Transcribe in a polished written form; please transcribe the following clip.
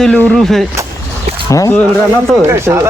রূপে হ্যাঁ? সোহেল রানা তো।